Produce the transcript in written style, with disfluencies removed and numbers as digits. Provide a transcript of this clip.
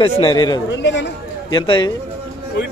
వచ్చినారు ఈరోజు? ఎంత ఇవి?